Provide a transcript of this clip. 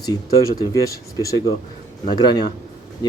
To już o tym wiesz z pierwszego nagrania. Nie.